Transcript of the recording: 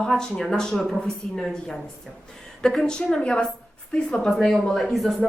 Збагачення нашої професійної діяльності. Таким чином, я вас стисло познайомила із основними.